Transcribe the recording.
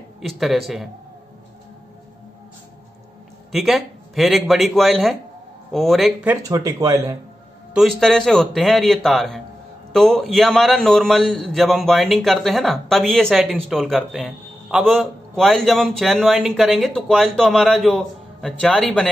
इस तरह से है, ठीक है। फिर एक बड़ी कॉइल है और एक फिर छोटी कॉइल है। तो इस तरह से होते हैं और ये तार हैं। तो ये हमारा नॉर्मल जब हम वाइंडिंग करते हैं ना तब ये सेट इंस्टॉल करते हैं। अब कॉइल जब हम चैन वाइंडिंग करेंगे तो कॉइल तो हमारा जो चार ही बनेगा।